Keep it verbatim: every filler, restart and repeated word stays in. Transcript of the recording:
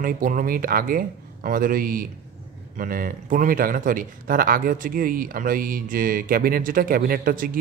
ওই পনেরো মিনিট আগে আমাদের ওই মানে পনেরো মিনিট আগে না, সরি, তার আগে হচ্ছে কি ওই আমরা ওই যে ক্যাবিনেট যেটা, ক্যাবিনেটটা হচ্ছে গিয়ে।